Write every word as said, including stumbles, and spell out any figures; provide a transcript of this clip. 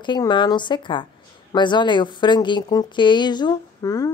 Queimar, não secar. Mas olha aí o franguinho com queijo. Hum.